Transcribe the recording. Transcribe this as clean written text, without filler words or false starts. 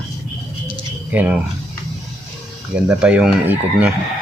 Ayan o. Ganda pa yung ikot niya.